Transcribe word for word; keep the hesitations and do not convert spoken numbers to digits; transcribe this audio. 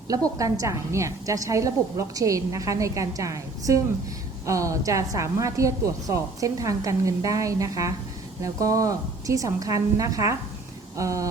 ระบบการจ่ายเนี่ยจะใช้ระบบบล็อกเชนนะคะในการจ่าย ซึ่ง จะสามารถที่จะตรวจสอบเส้นทางการเงินได้นะคะ แล้วก็ที่สำคัญนะคะ